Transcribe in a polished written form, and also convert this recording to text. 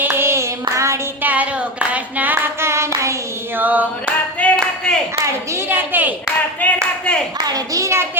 માડી તારો કૃષ્ણ કનૈયો. રાતે રાતે. અડધી રાતે. રાતે રાતે. અડધી રાતે.